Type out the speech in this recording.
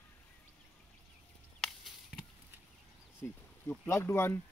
See, you plugged one.